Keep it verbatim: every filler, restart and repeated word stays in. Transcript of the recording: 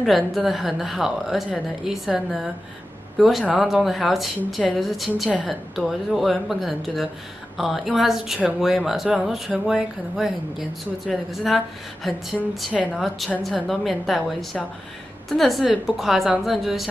人真的很好，而且呢，医生呢比我想象中的还要亲切，就是亲切很多。就是我原本可能觉得，呃，因为他是权威嘛，所以想说权威可能会很严肃之类的，可是他很亲切，然后全程都面带微笑，真的是不夸张，真的就是像。